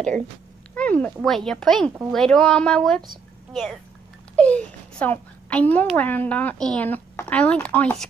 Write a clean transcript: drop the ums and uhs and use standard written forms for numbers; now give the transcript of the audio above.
Wait, you're putting glitter on my lips? Yes. So, I'm Miranda, and I like ice.